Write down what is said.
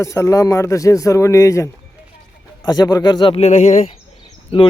सल्ला, मार्गदर्शन, सर्व नियोजन अशा प्रकारचं आपल्याला हे.